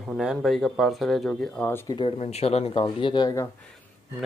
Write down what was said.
हुनैन भाई का पार्सल है जो कि आज की डेट में इंशाल्लाह निकाल दिया जाएगा।